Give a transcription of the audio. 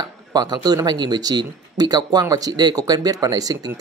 Khoảng tháng 4 năm 2019, bị cáo Quang và chị D có quen biết và nảy sinh tình.